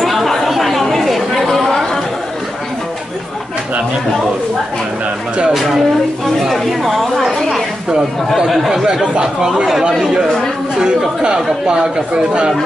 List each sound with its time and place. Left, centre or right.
0.0 s chatter: centre
5.5 s a sound: centre
8.6 s speech: centre
10.8 s speech: right